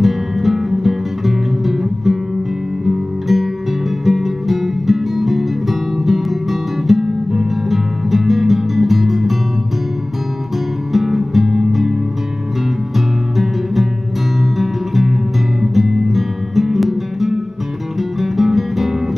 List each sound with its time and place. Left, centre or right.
0.0 s music: centre
10.9 s music: centre
14.6 s music: centre